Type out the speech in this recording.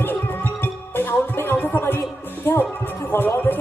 ไม่เอาไม่เอาทัศมาลีแก้วพี่ขอร้องนะ